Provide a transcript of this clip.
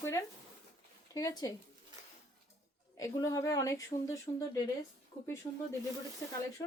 করেন, ঠিক আছে? এগুলো হবে অনেক সুন্দর সুন্দর ড্রেস, খুবই সুন্দর দিল্লি বুটিক্সের কালেকশন।